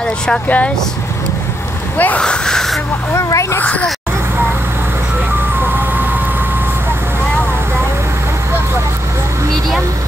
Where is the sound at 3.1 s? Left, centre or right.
Left.